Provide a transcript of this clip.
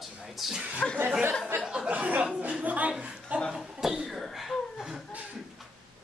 Tonight. Dear.